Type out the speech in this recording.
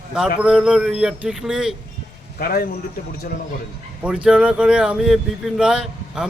তারপরে হলো টিকলি। কারা এই মন্দিরটা পরিচালনা করেন? পরিচালনা করে আমি বিপিন রায়।